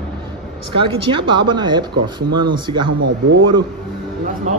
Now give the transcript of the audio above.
Os caras que tinha baba na época, ó, fumando um cigarro Marlboro. Nossa,